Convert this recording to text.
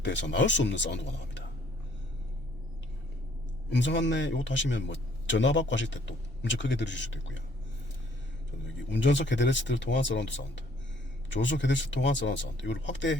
에서 나올 수 없는 사운드가 나옵니다. 음성 안내 이것도 하시면 뭐 전화 받고 하실 때 또 엄청 크게 들으실 수도 있고요. 저는 여기 운전석 헤드레스트를 통한 서라운드 사운드, 조수석 헤드레스트 통한 서라운드 사운드, 이걸 확대.